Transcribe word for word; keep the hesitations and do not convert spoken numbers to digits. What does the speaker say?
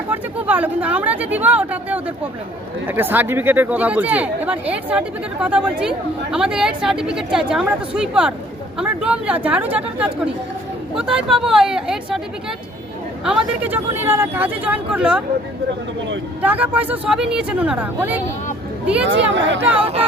করছে খুব ভালো, কিন্তু আমরা যে দিব ওটাতে ওদের প্রবলেম। একটা সার্টিফিকেটের কথা বলছে। এবার এইট সার্টিফিকেটের কথা বলছি, আমাদের এইট সার্টিফিকেট চাইছে। আমরা তো সুইপার, আমরা ডোম ঝাড়ু ঝাঁটার কাজ করি, কোথায় পাবো এইট সার্টিফিকেট? আমাদেরকে যখন এনারা কাজে জয়েন করলো, টাকা পয়সা সবই নিয়েছেন ওনারা, অনেক দিয়েছি আমরা, এটা ওটা।